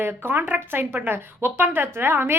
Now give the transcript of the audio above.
Contract sign பண்ண ஒப்பந்தத்தை.